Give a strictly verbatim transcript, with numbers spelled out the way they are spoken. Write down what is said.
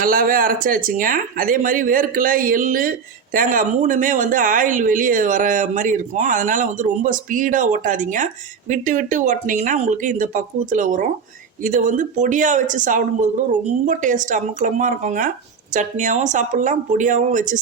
நல்லாவே அரைச்சாச்சுங்க. அதே மாதிரி வேர்க்கடலை, எள், தேங்காய் மூணுமே வந்து ஆயில் வெளியே வர மாதிரி இருக்கும். அதனால் வந்து ரொம்ப ஸ்பீடாக ஓட்டாதீங்க. விட்டு விட்டு ஓட்டினீங்கன்னா உங்களுக்கு இந்த பக்குவத்தில் வரும். இதை வந்து பொடியாக வச்சு சாப்பிடும்போது கூட ரொம்ப டேஸ்ட் அமக்கலமாக இருக்குங்க. சட்னியாகவும் சாப்பிட்லாம், பொடியாகவும் வச்சு.